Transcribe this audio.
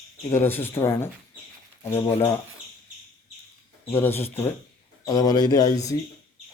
ഇത് റെസിസ്റ്ററാണ്. അതേപോലെ ഇത് റെസിസ്റ്റർ, അതേപോലെ ഇത് IC.